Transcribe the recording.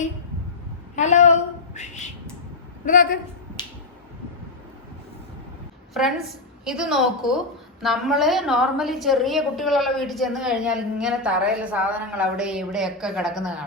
Hello, ഇവിടെ നോക്ക്. Friends, ഇത് നോക്കൂ. നമ്മൾ നോർമലി ചെറിയ കുട്ടികളുള്ള വീട്ടിൽ ചെന്ന് കഴിഞ്ഞാൽ ഇങ്ങനെ തറയിലെ സാധനങ്ങൾ അവിടെ ഇവിടെയൊക്കെ കിടക്കുന്ന കാണാം.